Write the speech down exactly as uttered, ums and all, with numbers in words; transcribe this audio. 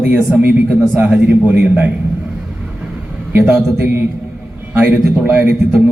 സമീപിക്കുന്ന സാഹചര്യം പോലെയുണ്ടായി. യഥാർത്ഥത്തിൽ ആയിരത്തി തൊള്ളായിരത്തി തൊണ്ണൂറ്റി.